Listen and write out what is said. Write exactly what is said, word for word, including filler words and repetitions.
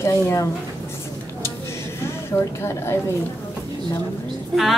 A um, shortcut of a number.